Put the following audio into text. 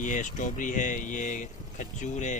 ये स्ट्रॉबेरी है, ये खजूर है।